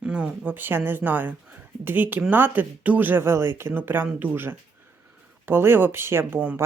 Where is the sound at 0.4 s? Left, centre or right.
Right.